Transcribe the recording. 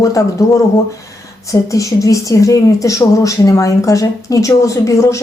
Так дорого, це 1200 гривень, ти що, грошей немає? Він каже, нічого собі грошей.